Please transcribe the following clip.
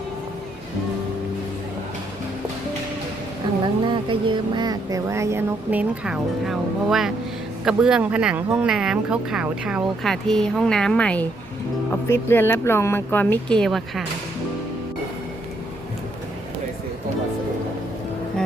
อ่างล้างหน้าก็เยอะมาก แต่ว่ายานกเน้นขาวเทา เพราะว่ากระเบื้องผนังห้องน้ำเขาขาวเทาค่ะที่ห้องน้ำใหม่ ออฟฟิศเรือนรับรองมังกรมิเกลอะค่ะ เลยซื้อพวกวัสดุ